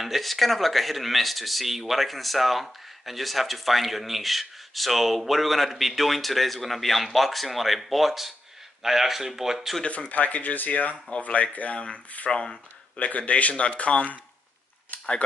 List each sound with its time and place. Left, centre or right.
0.0 s speech: centre
9.8 s speech: left